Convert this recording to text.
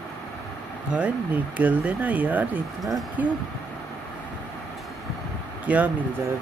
भाई निकल देना यार, इतना क्यों? क्या मिल जाए।